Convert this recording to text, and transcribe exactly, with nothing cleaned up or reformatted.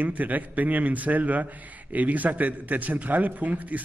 Direkt Benjamin Selder. Wie gesagt, der, der zentrale Punkt ist